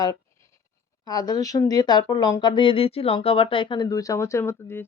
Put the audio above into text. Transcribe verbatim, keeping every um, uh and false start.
আর আদা রসুন দিয়ে তারপর লঙ্কা দিয়ে দিয়েছি। লঙ্কা বাটা এখানে দুই চামচের মতো দিয়েছি।